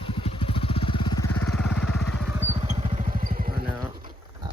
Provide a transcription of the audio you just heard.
અને.